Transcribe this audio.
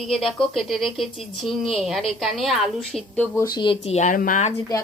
এদিকে দেখো কেটে রেখেছি ঝিঙে, আর এখানে আলু সিদ্ধ বসিয়েছি। আর মাছ।